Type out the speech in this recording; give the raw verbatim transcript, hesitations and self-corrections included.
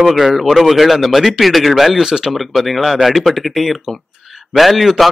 உறவுகள் உறவுகள் அந்த மதிப்பீடுகள், வேல்யூ சிஸ்டம் இருக்கு பாத்தீங்களா, அது அடிபட்டுக்கிட்டே இருக்கும். வேல்யூ.